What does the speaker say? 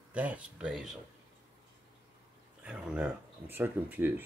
That's basil. I don't know. I'm so confused.